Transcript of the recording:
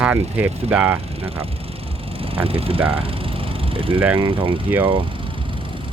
านเทพสุดานะครับ สะพานเทพสุดา เป็นแหล่งท่องเที่ยว